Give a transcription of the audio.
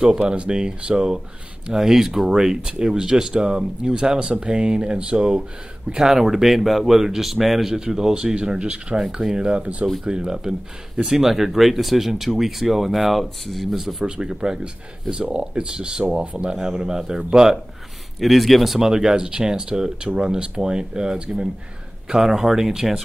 Scope on his knee, so he's great. It was just he was having some pain, and so we kind of were debating about whether to just manage it through the whole season or just try and clean it up, and so we cleaned it up. And it seemed like a great decision 2 weeks ago, and now he missed the first week of practice. It's just so awful not having him out there. But it is giving some other guys a chance to run this point. It's giving Connor Harding a chance.